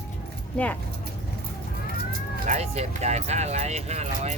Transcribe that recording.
เนี่ย ไลฟ์เสร็จจ่ายค่าไลฟ์500